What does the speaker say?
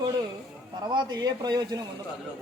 తర్వాత ఏ ప్రయోజనం ఉండదు.